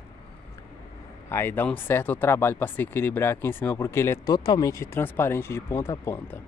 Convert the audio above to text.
Aí dá um certo trabalho para se equilibrar aqui em cima, porque ele é totalmente transparente de ponta a ponta.